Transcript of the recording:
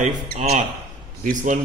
R. This one.